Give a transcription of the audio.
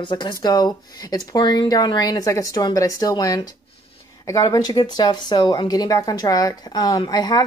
Was like, let's go. It's pouring down rain. It's like a storm, but I still went. I got a bunch of good stuff, so I'm getting back on track. I have